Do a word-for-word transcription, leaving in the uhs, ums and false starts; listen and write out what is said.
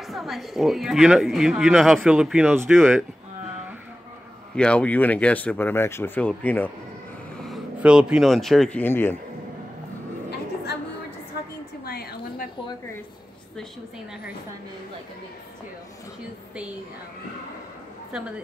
So much to do your Well, you know, house too, you, you know how Filipinos do it. Wow. Yeah, well, you wouldn't have guessed it, but I'm actually Filipino. Filipino and Cherokee Indian. I just uh, we were just talking to my uh, one of my coworkers. So she was saying that her son is like a mix too, and she was saying um, some of the.